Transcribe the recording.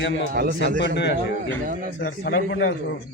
ভালো সাজেশন।